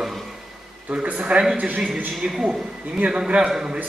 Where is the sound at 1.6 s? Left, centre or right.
Right.